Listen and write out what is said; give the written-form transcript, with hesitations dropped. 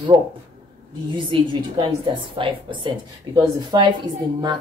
Drop the usage rate. You can't use it as 5% because the 5 is the max.